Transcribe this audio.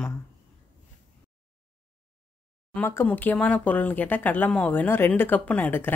நமக்கு முக்கியமான பொருள்னு கேட்டால் கடலை மாவு வேணும். 2 கப்பு நான் எடுக்கிறேன்.